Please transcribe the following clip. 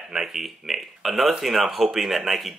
Nike made. Another thing that I'm hoping that Nike